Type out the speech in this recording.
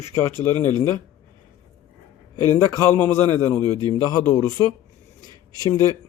Üçkağıtçıların elinde kalmamıza neden oluyor diyeyim daha doğrusu. Şimdi.